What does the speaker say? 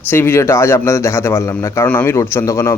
সেই ভিডিওটা আজ আপনাদের দেখাতে পারলাম না, কারণ আমি রোড চন্দ্রকোনা।